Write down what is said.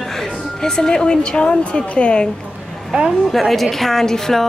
There's a little enchanted thing. Look, they do candy floss.